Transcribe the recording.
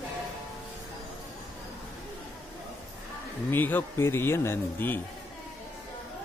மிகப்பெரிய நந்தி.